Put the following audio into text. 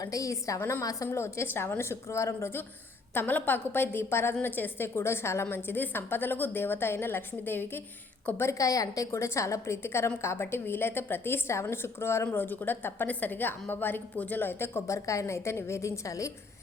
అంటే ఈ శ్రావణ మాసంలో వచ్చే శ్రావణ శుక్రవారం రోజు తమలపాకుపై దీపారాధన చేస్తే కూడా చాలా మంచిది. సంపదలకు దేవత అయిన లక్ష్మీదేవికి కొబ్బరికాయ అంటే కూడా చాలా ప్రీతికరం కాబట్టి వీలైతే ప్రతి శ్రావణ శుక్రవారం రోజు కూడా తప్పనిసరిగా అమ్మవారికి పూజలో అయితే కొబ్బరికాయను అయితే నివేదించాలి.